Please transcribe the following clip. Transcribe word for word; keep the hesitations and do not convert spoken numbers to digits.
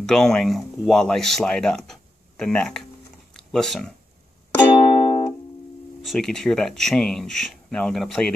Going while I slide up the neck. Listen. So you could hear that change. Now I'm gonna play it.